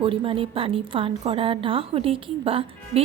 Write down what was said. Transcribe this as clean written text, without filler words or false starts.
পরিমাণে পানি পান করা না হলে কিংবা।